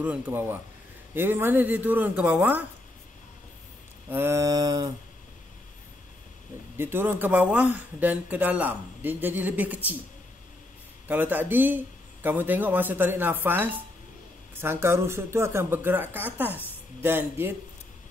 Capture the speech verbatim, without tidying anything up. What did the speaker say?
Turun ke bawah. Jadi mana dia turun ke bawah? Uh, dia turun ke bawah dan ke dalam. Dia jadi lebih kecil. Kalau tadi kamu tengok masa tarik nafas, sangkar rusuk tu akan bergerak ke atas dan dia.